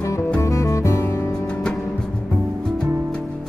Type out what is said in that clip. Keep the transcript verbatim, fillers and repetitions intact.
(no speech)